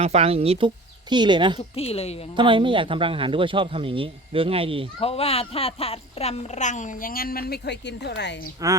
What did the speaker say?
ฟางอย่างนี้ทุกที่เลยนะ ทุกที่เลยอย่าง ทำไมไม่อยากทำรังอาหารหรือว่าชอบทำอย่างนี้เรื่องง่ายดี เพราะว่าถ้าทำรังอย่างนั้นมันไม่ค่อยกินเท่าไหร่